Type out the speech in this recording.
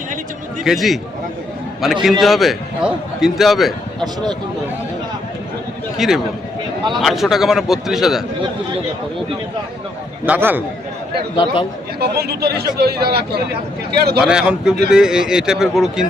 KG মানে কিনতে হবে, কিনতে হবে। 800 টাকা কিনতে হবে। কি রে, 800 টাকা মানে 32,000। 32,000 টাকা। দাতাল। দাতাল। মানে এখন কেউ যদি এই টাইপের গরু কিনতে।